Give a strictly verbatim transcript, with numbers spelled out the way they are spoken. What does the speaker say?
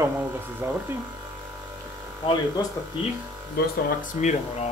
Evo malo da se zavrti. Ali je dosta tih, dosta onak smireno.